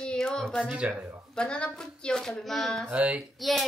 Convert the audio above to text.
をバナナポッキーを食べます。はい。イエ。